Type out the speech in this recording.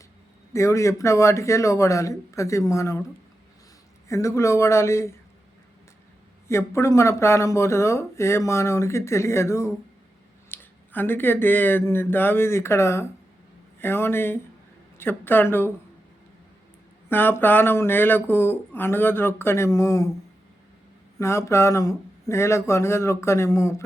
దేవుడు చెప్పిన వాటికే లోబడాలి ప్రతి మానవుడు. ఎందుకు లోబడాలి? ఎప్పుడు మన ప్రాణం పోతుందో ఏ మానవునికి తెలియదు. అందుకే దావీదు ఇక్కడ ఏమని చెప్తాడు? నా ప్రాణం నేలకు అణగద్రొక్కనిమ్ము, నా ప్రాణము నేలకు అణగద్రొక్కనిమ్ము.